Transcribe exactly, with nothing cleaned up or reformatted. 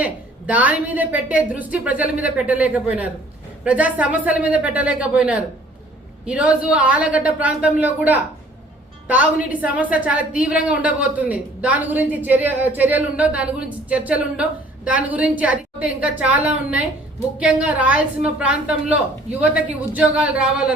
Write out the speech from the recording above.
దాని మీద పెట్టే దృష్టి ప్రజల మీద పెట్టలేకపోయినారు, ప్రజా సమస్యల మీద పెట్టలేకపోయినారు. ఈరోజు ఆళ్లగడ్డ ప్రాంతంలో కూడా తాగునీటి సమస్య చాలా తీవ్రంగా ఉండబోతుంది. దాని గురించి చర్య చర్యలు ఉండవు, దాని గురించి చర్చలు ఉండవు, దాని గురించి అది ఇంకా చాలా ఉన్నాయి. ముఖ్యంగా రాయలసీమ ప్రాంతంలో యువతకి ఉద్యోగాలు రావాలన్నా.